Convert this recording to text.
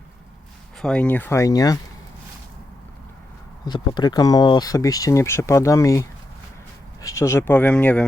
Fajnie, fajnie. Za papryką osobiście nie przepadam i szczerze powiem, nie wiem,